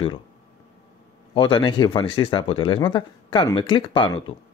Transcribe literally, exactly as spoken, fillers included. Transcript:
Όταν έχει εμφανιστεί στα αποτελέσματα, κάνουμε κλικ πάνω του.